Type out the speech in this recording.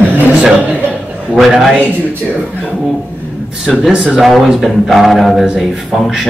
So what I need you to. So this has always been thought of as a function.